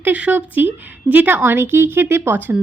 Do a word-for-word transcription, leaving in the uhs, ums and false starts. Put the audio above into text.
একটা সবজি যেটা অনেকেই খেতে পছন্দ।